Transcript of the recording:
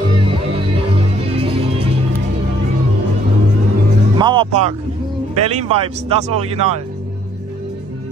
Mauerpark, Berlin Vibes, das Original.